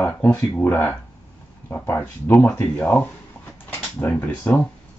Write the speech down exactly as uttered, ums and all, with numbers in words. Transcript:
Configurar a parte do material da impressão.